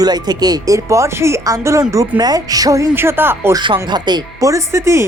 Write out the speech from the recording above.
জুলাই থেকে। এরপর সেই আন্দোলন রূপ নেয় সহিংসতা ও সংঘাতে। পরিস্থিতি